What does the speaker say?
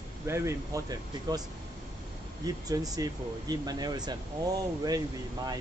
Very important because Yip Chun Sifu, Yip Man Harrison always remind.